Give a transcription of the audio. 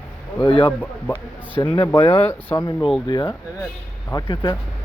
Ya seninle bayağı samimi oldu ya. Evet. Hakikaten.